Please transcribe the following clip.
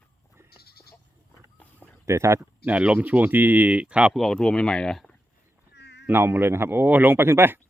แต่ถ้าล้มช่วงที่ข้าวเพิ่งออกรวงใหม่ๆนะ เน่าหมดเลยนะครับ โอ้ ลงไปขึ้นไป